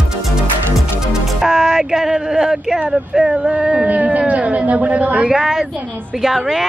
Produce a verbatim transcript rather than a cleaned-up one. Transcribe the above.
I got a little caterpillar. Ladies and gentlemen, the winner of the last You guys, Dennis. We got Randy.